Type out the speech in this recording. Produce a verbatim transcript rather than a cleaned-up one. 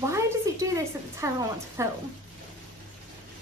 Why does it do this at the time I want to film?